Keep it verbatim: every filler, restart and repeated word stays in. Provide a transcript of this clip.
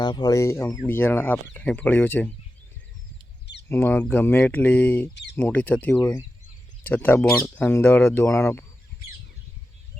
આ ફળી અમુક બિયારણ આ પ્રકારની ફળીઓ છે. એમાં ગમે એટલી મોટી થતી હોય છતાં અંદર દોણાનો.